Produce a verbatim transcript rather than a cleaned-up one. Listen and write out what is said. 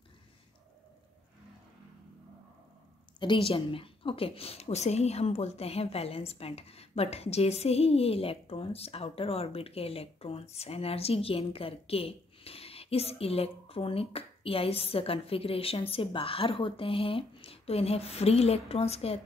Reason में, okay, उसे ही हम बोलते हैं valence band. But जैसे ही ये electrons outer orbit के electrons energy gain करके इस इलेक्ट्रॉनिक या इस कॉन्फ़िगरेशन से बाहर होते हैं तो इन्हें फ्री इलेक्ट्रॉन्स कहते हैं।